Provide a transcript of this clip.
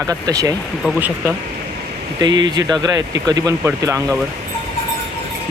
जागाच तशी आहे, बघू शकता. तिथे ही जी डगरं आहेत ती कधी पण पडतील अंगावर.